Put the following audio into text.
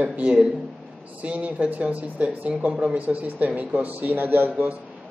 De piel, sin infección, sin compromiso sistémico, sin hallazgos.